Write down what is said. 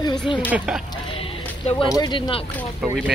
The weather did not cooperate. But we